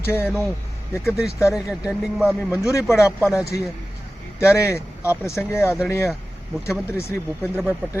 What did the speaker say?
છે, એનું 31 તારીખે ટેન્ડિંગમાં અમે મંજૂરી પણ આપવાના છીએ. ત્યારે આ પ્રસંગે આદરણીય મુખ્યમંત્રી શ્રી ભૂપેન્દ્રભાઈ પટેલ.